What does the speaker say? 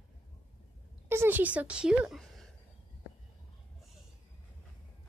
Isn't she so cute?